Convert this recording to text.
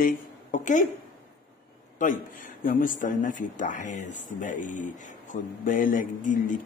Okay؟ طيب يا مستر، النفي بتاع has تبقى إيه؟ خد بالك دي اللي.